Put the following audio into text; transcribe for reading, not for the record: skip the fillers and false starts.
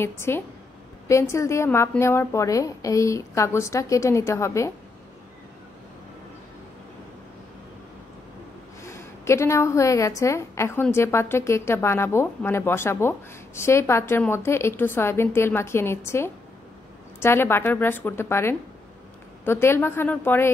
নিচ্ছি। পেন্সিল দিয়ে মাপ নেওয়ার পরে এই কাগজটা কেটে নিতে হবে। কেটে নেওয়া হয়ে গেছে। এখন যে পাত্রে কেকটা বানাবো, মানে বসাবো, সেই পাত্রের মধ্যে একটু সয়াবিন তেল মাখিয়ে নিচ্ছি। চাইলে বাটার ব্রাশ করতে পারেন। তো তেল মাখানোর পরে